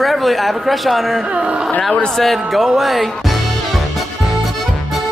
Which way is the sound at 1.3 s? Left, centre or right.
Right.